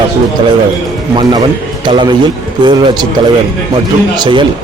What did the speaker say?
குழு தலைவர் மன்னவன் தலைமையில் பேரூராட்சி தலைவர் மற்றும் செயல்.